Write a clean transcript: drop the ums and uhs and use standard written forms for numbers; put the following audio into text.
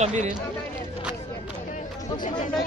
Verin.